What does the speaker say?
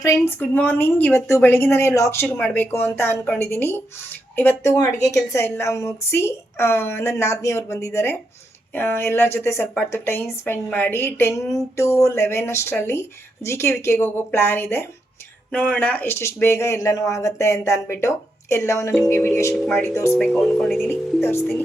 Friends, good morning. ಇವತ್ತು ಬೆಳಗಿಂದನೇ vlog ಶುರು ಮಾಡಬೇಕು ಅಂತ ಅಂದ್ಕೊಂಡಿದ್ದೀನಿ. ಇವತ್ತು ಅಡುಗೆ ಕೆಲಸ ಎಲ್ಲ ಮುಗಿಸಿ ನನ್ನ ನಾದಿನಿಯವ್ರು ಬಂದಿದ್ದಾರೆ. ಎಲ್ಲರ ಜೊತೆ ಸ್ವಲ್ಪ ಹೊತ್ತು ಟೈಮ್ ಸ್ಪೆಂಡ್ ಮಾಡಿ 10 to 11 ಅಷ್ಟರಲ್ಲಿ GKVKಗೆ ಹೋಗೋ ಪ್ಲ್ಯಾನ್ ಇದೆ. ನೋಡೋಣ ಎಷ್ಟೆಷ್ಟು ಬೇಗ ಎಲ್ಲನೂ ಆಗುತ್ತೆ ಅಂತ ಅಂದ್ಬಿಟ್ಟು ಎಲ್ಲವನ್ನು ನಿಮಗೆ ವಿಡಿಯೋ ಶೂಟ್ ಮಾಡಿ ತೋರಿಸ್ಬೇಕು ಅಂದ್ಕೊಂಡಿದ್ದೀನಿ, ತೋರಿಸ್ತೀನಿ.